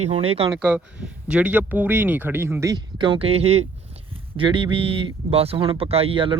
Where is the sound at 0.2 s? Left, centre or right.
Right.